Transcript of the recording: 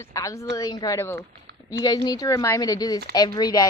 It's absolutely incredible. You guys need to remind me to do this every day.